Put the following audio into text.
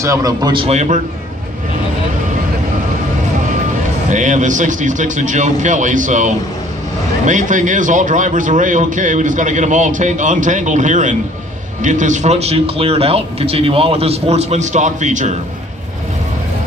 7 of Butch Lambert. And the 66 of Joe Kelly. So main thing is all drivers are A-OK. We just got to get them all untangled here and get this front chute cleared out and continue on with the Sportsman stock feature.